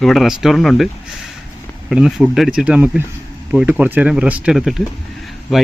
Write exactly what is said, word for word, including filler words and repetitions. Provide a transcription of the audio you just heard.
ഇവിടെ റെസ്റ്റോറന്റ് ഉണ്ട്. ഇവിടെ നിന്ന് ഫുഡ് അടിച്ചിട്ട് നമുക്ക് പോയിട്ട് കുറച്ച് നേരം റെസ്റ്റ് എടുത്തിട്ട്.